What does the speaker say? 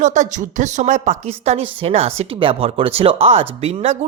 যুদ্ধের সময় পাকিস্তানি সেনা সেটি ব্যবহার করেছিল। আজ বিন্নাগুড়ি।